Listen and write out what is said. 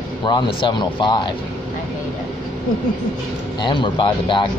We're on the 705. I hate it. And we're by the back.